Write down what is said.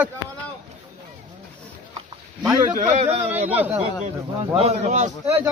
কি হয়েছে? বস, বস, বস, বস।